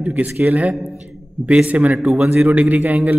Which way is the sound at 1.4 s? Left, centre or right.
Centre.